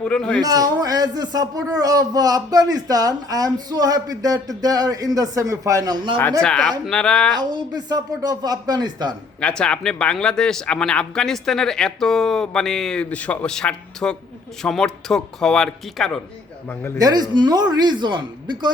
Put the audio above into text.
পূরণ হয়েছে। Now, as a supporter of Afghanistan, I am so happy that they are in the semi-final. Now, next time, I will be support of Afghanistan. আচ্ছা, আপনি বাংলাদেশ মানে আফগানিস্তানের এত মানে সার্থক সমর্থক হওয়ার কি কারণ? There is no reason because.